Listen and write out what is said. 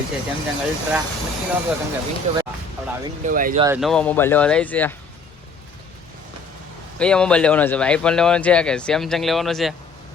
છે Samsung ultra. નક્કી ન કહેવાય, કારણ કે વિન્ડો, આપણા વિન્ડો ભાઈ જો આ નવો મોબાઈલ લેવા જાય છે. કયો મોબાઈલ લેવાનો છે ભાઈ? આઈફોન લેવાનો છે કે સેમસંગ લેવાનો છે?